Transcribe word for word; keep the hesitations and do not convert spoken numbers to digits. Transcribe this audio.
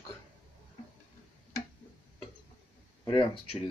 Прям через.